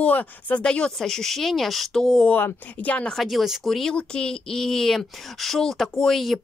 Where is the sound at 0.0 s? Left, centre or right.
Left.